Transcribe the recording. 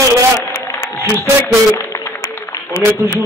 Là, je sais que on est toujours.